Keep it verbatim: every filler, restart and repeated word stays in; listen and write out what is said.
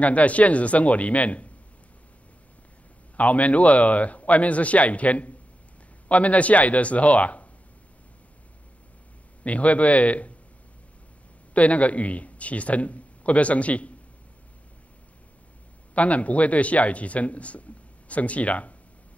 看，在现实生活里面，好，我们如果外面是下雨天，外面在下雨的时候啊，你会不会对那个雨起身，会不会生气？当然不会对下雨起身生生气啦。